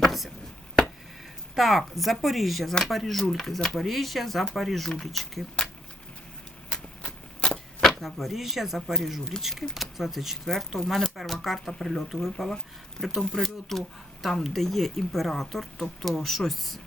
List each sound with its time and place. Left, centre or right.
0.0 s a sound: centre
1.5 s speech: centre
6.7 s vehicle: left
7.8 s speech: centre
13.0 s speech: centre